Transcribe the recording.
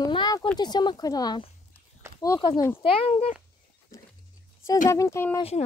Mas aconteceu uma coisa lá. O Lucas não entende. Vocês devem estar imaginando.